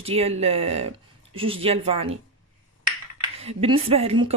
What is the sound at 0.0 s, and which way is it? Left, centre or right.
Speech, centre.